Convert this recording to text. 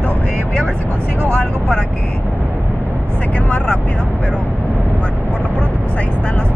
Voy a ver si consigo algo para que sequen más rápido, pero bueno, por lo pronto pues ahí están las